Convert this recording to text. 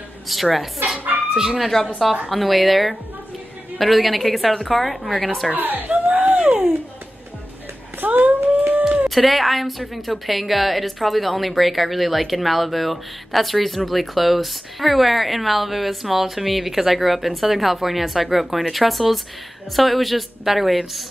Stressed. So she's gonna drop us off on the way there. Literally gonna kick us out of the car and we're gonna surf. Come on! Come here. Today I am surfing Topanga. It is probably the only break I really like in Malibu. That's reasonably close. Everywhere in Malibu is small to me because I grew up in Southern California, so I grew up going to Trestles. So it was just better waves.